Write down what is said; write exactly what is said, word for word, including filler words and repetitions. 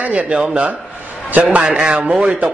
ញាតិញោមណា។ ចឹងបានអាវមួយទុក។